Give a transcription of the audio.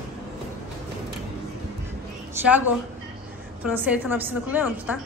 Thiago, Francês tá na piscina com o Leandro, tá?